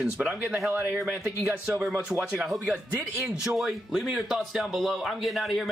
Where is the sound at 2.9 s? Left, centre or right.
Centre.